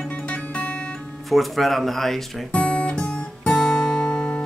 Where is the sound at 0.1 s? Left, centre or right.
Left.